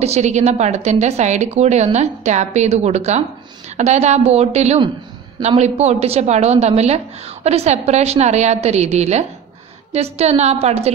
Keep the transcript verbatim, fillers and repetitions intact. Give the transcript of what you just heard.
ഒട്ടിച്ചിരിക്കുന്ന പടത്തിന്റെ സൈഡിൽ കൂടെ ഒന്ന് ടാപ്പ് ചെയ്ത് കൊടുക്കാം. അതായത് ആ ബോട്ടിലും നമ്മളിപ്പോൾ ഒട്ടിച്ച പടവും തമ്മിൽ ഒരു സെപ്പറേഷൻ അറിയാത്ത രീതിയിൽ ജസ്റ്റ് ഒന്ന് ആ പടത്തിൽ.